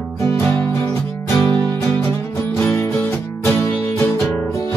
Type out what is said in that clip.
(no speech)